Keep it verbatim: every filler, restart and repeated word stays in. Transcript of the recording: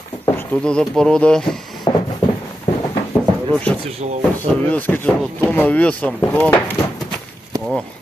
Что это за порода? Короче, тяжело. Советский тяжело. Тонна весом, тонн. О.